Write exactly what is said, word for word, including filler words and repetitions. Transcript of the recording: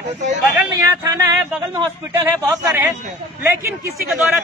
बगल में यहाँ थाना है, बगल में हॉस्पिटल है, बहुत सारे हैं, लेकिन किसी के द्वारा।